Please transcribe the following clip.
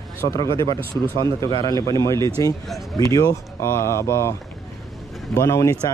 17 गतेबाट सुरु छ नि त, त्यो कारणले पनि मैले चाहिँ भिडियो अब बनाउने।